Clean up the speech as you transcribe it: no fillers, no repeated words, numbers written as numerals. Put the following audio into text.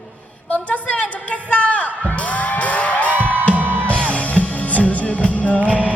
멈췄으면 좋겠어. 수줍은 너.